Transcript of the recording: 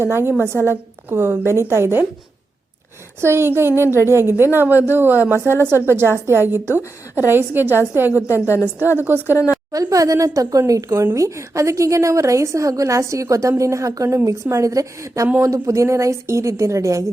ಚೆನ್ನಾಗಿ ಮಸಾಲ ಬೆನೀತಾ ಇದೆ. ಸೊ ಈಗ ಇನ್ನೇನು ರೆಡಿಯಾಗಿದೆ. ನಾವು ಅದು ಮಸಾಲ ಸ್ವಲ್ಪ ಜಾಸ್ತಿ ಆಗಿತ್ತು, ರೈಸ್ಗೆ ಜಾಸ್ತಿ ಆಗುತ್ತೆ ಅಂತ ಅನ್ನಿಸ್ತು. ಅದಕ್ಕೋಸ್ಕರ ನಾವು ಸ್ವಲ್ಪ ಅದನ್ನು ತಕ್ಕೊಂಡು ಇಟ್ಕೊಂಡ್ವಿ. ಅದಕ್ಕೀಗ ನಾವು ರೈಸ್ ಹಾಗೂ ಲಾಸ್ಟಿಗೆ ಕೊತ್ತಂಬರಿನ ಹಾಕೊಂಡು ಮಿಕ್ಸ್ ಮಾಡಿದರೆ ನಮ್ಮ ಒಂದು ಪುದೀನ ರೈಸ್ ಈ ರೀತಿ ರೆಡಿಯಾಗಿದೆ.